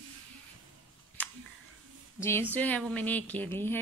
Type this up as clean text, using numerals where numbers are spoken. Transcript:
Jeans जो है वो मैंने एक ये ली है।